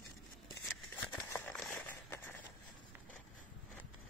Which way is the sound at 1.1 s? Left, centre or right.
Centre.